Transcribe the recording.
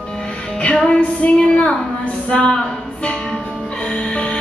Come singing all my songs.